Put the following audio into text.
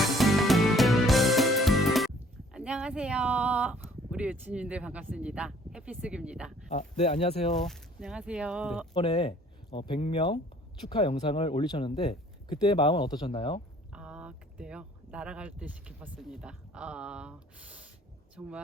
안녕하세요. 우리 유치님들 반갑습니다. 해피쑥입니다. 아, 네, 안녕하세요. 안녕하세요. 네, 이번에 100명 축하 영상을 올리셨는데 그때의 마음은 어떠셨나요? 아, 그때요. 날아갈 듯이 기뻤습니다. 아, 정말.